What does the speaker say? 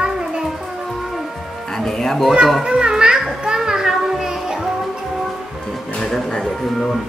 Là đẹp hơn. À, để bố tô. Nhưng mà má của con là hồng nè, dễ thương chưa? Rất là dễ thương luôn.